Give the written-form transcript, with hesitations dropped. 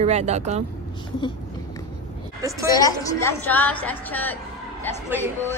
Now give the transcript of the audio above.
Rat.com. That's twins. That's Josh, that's Chuck, that's Playboy.